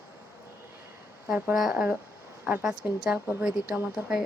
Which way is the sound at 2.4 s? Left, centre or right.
Right.